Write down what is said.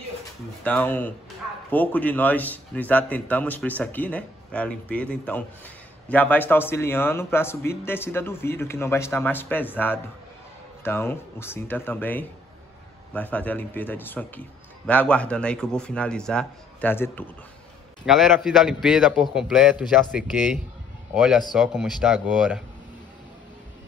Então, pouco de nós nos atentamos por isso aqui, né? Para a limpeza. Então, já vai estar auxiliando para a subida e descida do vidro, que não vai estar mais pesado. Então, o Sintra também vai fazer a limpeza disso aqui. Vai aguardando aí que eu vou finalizar e trazer tudo. Galera, fiz a limpeza por completo, já sequei. Olha só como está agora.